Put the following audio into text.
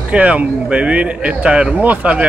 Quedan vivir esta hermosa